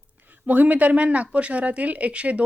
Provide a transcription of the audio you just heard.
मोहिमेदरम्यान नागपूर शहरातील 102.